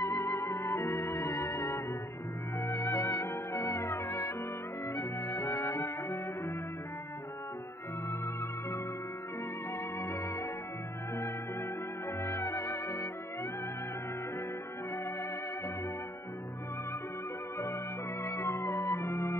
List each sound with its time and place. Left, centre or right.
0.0 s music: left
9.9 s music: left
12.2 s music: left
18.2 s music: left